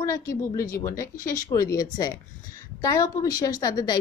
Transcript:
নাকি বুবলির জীবনটাকে শেষ করে দিয়েছে। তাই অপু বিশ্বাস তাদের দায়িত্ব।